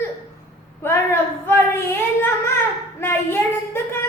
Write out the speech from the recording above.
வர வழி இல்லாம நான் எழுந்து.